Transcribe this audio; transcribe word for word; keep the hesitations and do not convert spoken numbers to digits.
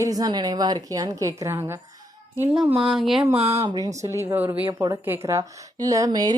மேரிசா நினைவாக இருக்கியான்னு கேட்குறாங்க. இல்லைம்மா, ஏம்மா அப்படின்னு சொல்லி இவ ஒரு வியப்போட கேட்குறா. இல்லை மேரி.